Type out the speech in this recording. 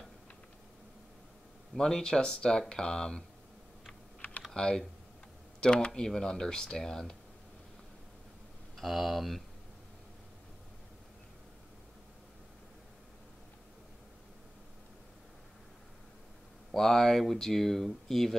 Moneychest.com. I don't even understand. Why would you even